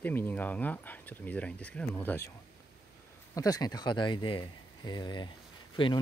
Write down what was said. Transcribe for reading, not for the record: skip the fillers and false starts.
で、右側がちょっと見づらいんですけど、野田城。確かに高台で、笛の